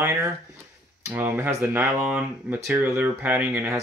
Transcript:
Liner. It has the nylon material there padding, and it has